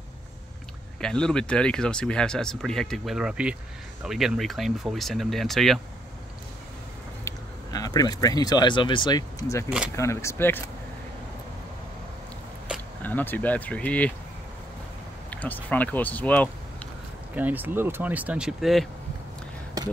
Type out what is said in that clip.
Again, a little bit dirty because obviously we have had some pretty hectic weather up here, but we get them recleaned before we send them down to you. Pretty much brand new tyres, obviously, exactly what you kind of expect. Not too bad through here. Across the front, of course, as well. Again, just a little tiny stone chip there.